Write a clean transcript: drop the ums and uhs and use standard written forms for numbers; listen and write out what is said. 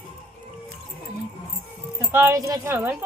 तो कॉलेज का सामान।